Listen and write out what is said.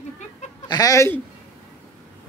এই।